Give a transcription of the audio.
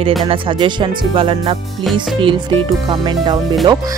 మీరు ఏదైనా suggestions ఇవ్వాలన్నా please feel free to comment down below.